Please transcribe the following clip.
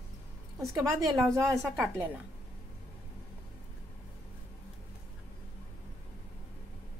उसके बाद ये लौजा ऐसा काट लेना।